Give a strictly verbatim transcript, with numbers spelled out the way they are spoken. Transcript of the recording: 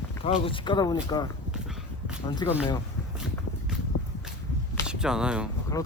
다 하고 집 가다 보니까 안 찍었네요. 쉽지 않아요.